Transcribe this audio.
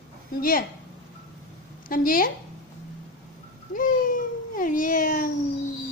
Nam Duyên. Nam Duyên. Nam Duyên.